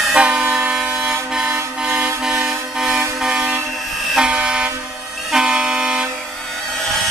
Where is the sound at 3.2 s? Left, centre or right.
Centre.